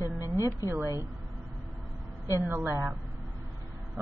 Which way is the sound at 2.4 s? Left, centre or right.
Right.